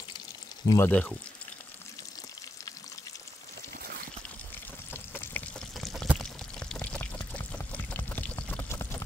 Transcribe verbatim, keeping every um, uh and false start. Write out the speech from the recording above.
Mimo dechu.